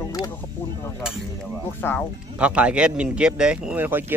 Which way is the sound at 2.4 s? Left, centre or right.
Centre.